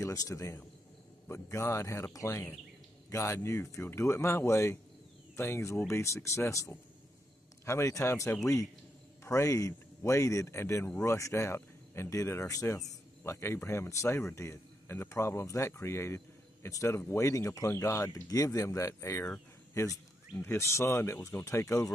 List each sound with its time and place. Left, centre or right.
0.0 s speech: left